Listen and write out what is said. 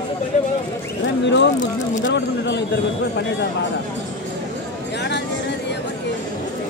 మీరు ముందర పట్టుకునే వాళ్ళు ఇద్దరు పెట్టుకుని పని అవుతారు బాగా.